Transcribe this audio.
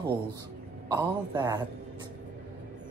All that.